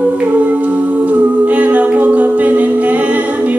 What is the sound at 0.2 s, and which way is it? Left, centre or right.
Humming, right.